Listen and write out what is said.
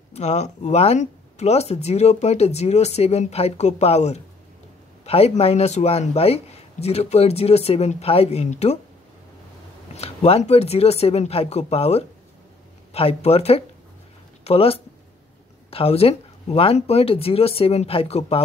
1 plus 0.075को power 5 minus 1 by 0.075 into 1.075को power 5 perfect plus 1000 1.075को power.